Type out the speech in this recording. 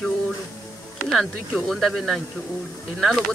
Ulu kila ntu ikyo onda be na nkyo ulu enalo.